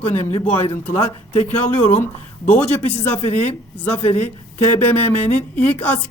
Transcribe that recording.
Önemli bu ayrıntılar. Tekrarlıyorum. Doğu Cephesi zaferi TBMM'nin ilk askeri